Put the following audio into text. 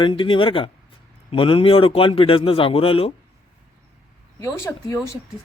Guarantee नाही बरं का, म्हणून मी एवढं कॉन्फिडन्सनं सांगू राहिलो. येऊ शकते, येऊ शकते.